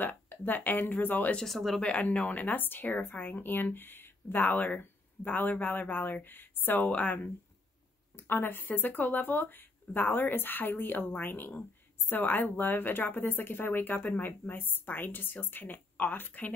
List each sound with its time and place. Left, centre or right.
0.0 s a woman's voice: left
1.4 s speech: centre
1.8 s a woman's voice: left
6.9 s speech: left
8.2 s a woman's voice: left